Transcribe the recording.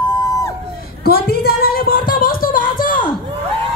कतिजनाले व्रत बस्नु भएको छ?